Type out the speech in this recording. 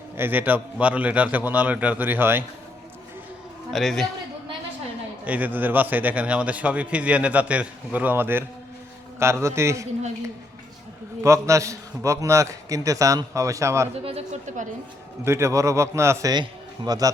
এই যে এটা 12 লিটার থেকে 15 লিটার তৈরি হয়। আর এই যে দুধের বাচ্চাই দেখেন, আমাদের সবই ফিজিয়ানের জাতের গরু। আমাদের কারো যদি বকনা বকনা কিনতে চান, অবশ্যই আমার যোগাযোগ করতে পারেন। দুইটা বড় বকনা আছে বা।